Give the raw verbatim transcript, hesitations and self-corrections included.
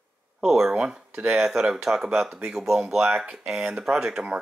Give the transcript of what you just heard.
Hello everyone. Today I thought I would talk about the BeagleBone Black and the project I'm working